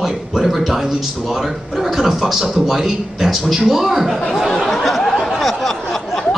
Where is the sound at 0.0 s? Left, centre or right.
Centre.